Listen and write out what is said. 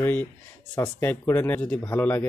Subscribe করে নেন যদি ভালো লাগে।